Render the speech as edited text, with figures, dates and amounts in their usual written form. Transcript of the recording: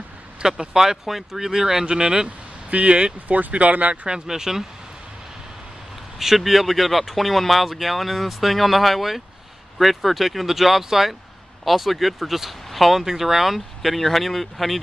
It's got the 5.3 liter engine in it, V8, 4-speed automatic transmission. Should be able to get about 21 miles a gallon in this thing on the highway. Great for taking to the job site. Also good for just hauling things around, getting your honey.